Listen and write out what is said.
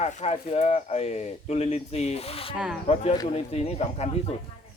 ฆ่าเชื้อไอ้จุลินทรีย์ ค่ะ เพราะเชื้อจุลินทรีย์นี่สำคัญที่สุด